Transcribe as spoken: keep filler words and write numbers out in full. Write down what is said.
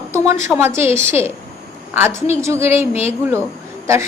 বর্তমান সমাজে এসে আধুনিক যুগের এই মেয়েগুলো তার।